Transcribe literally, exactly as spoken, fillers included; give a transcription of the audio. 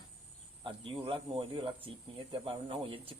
อาจอยู่หลักหน่วยหรือหลักสิบนี่แต่ว่ามันเอาเห็นสิบ